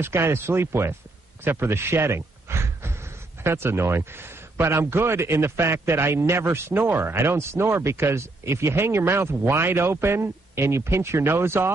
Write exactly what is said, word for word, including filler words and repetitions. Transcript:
Guy to sleep with, except for the shedding. That's annoying. But I'm good in the fact that I never snore. I don't snore because if you hang your mouth wide open and you pinch your nose off,